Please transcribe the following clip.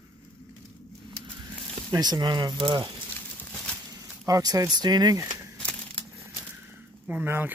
Nice amount of oxide staining. More malachite.